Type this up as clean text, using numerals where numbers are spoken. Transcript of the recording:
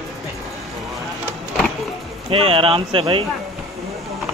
हे आराम से भाई।